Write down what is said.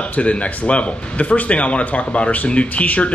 To the next level. The first thing I want to talk about are some new t-shirt